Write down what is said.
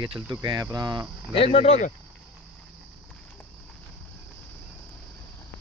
ये चल चुके हैं अपना। एक मिनट रुक।